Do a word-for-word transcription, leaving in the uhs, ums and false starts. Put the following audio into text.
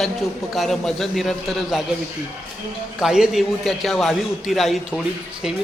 उपकार मज निरंतर जागविती. काय देऊ त्याच्या व्हावी उतिराई थोडी सेवी.